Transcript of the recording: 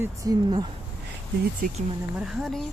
Цінно. Дивіться, які в мене маргаритки.